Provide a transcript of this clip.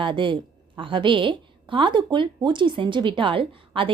ஆகவே காதுக்குள் பூச்சி சென்றுவிட்டால் அதை